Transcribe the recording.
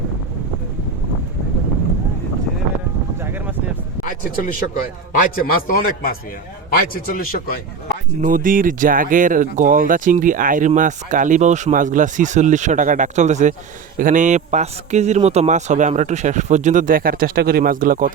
আয় 4600 কয়, আচ্ছা মাছ তো অনেক মাছ মিয়া, আয় 4600 কয়। নদীর জাগের গলদা চিংড়ি, আইর মাছ, কালীবাউস মাছগুলা 4600 টাকা ডাক চলতেছে। এখানে 5 কেজির মতো মাছ হবে। আমরা একটু শেষ পর্যন্ত দেখার চেষ্টা করি মাছগুলো কত।